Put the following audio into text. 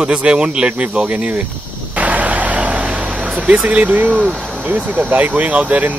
This guy won't let me vlog anyway. So basically, do you see the guy going out there in